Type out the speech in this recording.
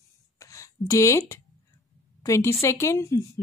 Date 22nd.